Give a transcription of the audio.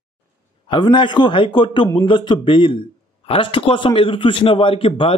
అవినాష్కు high court ముందస్తు bail. Arrest కోసం ఎదురుచూసిన వారికి భారీ.